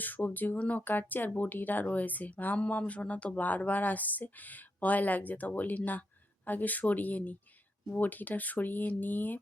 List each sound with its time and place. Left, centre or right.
0.0 s speech: left